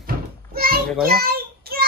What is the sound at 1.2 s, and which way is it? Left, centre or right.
Child singing, right.